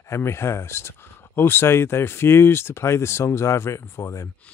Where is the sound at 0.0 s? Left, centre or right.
Left.